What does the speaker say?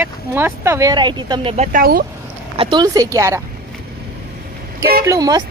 એક મસ્ત વેરાયટી તમને બતાવું. આ તુલસી ક્યારા કેટલું મસ્ત.